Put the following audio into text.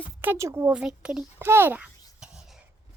Zyskać głowę Creepera.